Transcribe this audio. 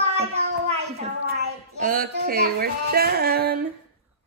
Alright. Okay, we're done.